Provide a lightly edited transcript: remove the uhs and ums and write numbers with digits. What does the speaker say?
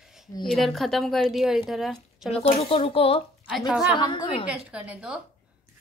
इधर खत्म कर दिया और इधर है। चलो रुको रुको रुको, अच्छा हमको भी टेस्ट करने दो।